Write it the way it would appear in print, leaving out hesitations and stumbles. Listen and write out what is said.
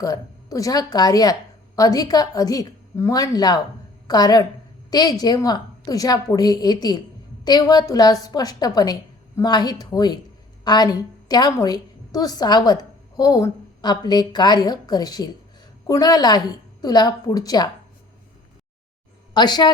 कर. तुझ्या कार्यात अधिकाधिक मन लाव, कारण ते जेव्हा तुझ्या पुढे येतील तेव्हा तुला स्पष्टपणे माहीत होईल आणि त्यामुळे तू सावध होऊन आपले कार्य करशील. कुणालाही तुला पुढच्या अशा.